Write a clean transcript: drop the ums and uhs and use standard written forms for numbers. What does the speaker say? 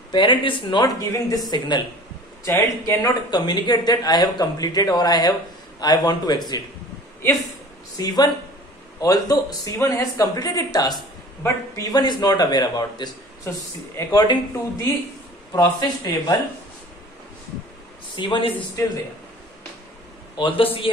Parent is not giving this signal. Child cannot communicate that I have completed or I want to exit. If C1, although C1 has completed the task, but P1 is not aware about this. So according to the process table, C1 is still there. Although C